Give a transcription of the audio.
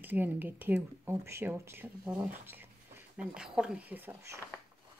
Нэхэлгээ нь ингээд Т өө биш ээ, уучлаарай, буруу ярьчлаа. Мань давхар нэхээс шүү.